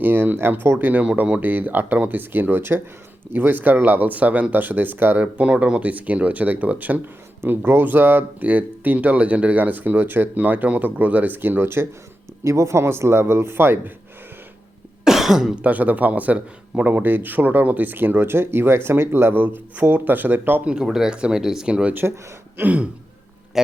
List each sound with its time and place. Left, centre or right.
0.0 s a man's voice: right
5.2 s speech: right
7.4 s speech: right
12.5 s a man's voice: right
15.0 s cough: centre
15.5 s a man's voice: right
20.8 s speech: centre; by 22.9 s right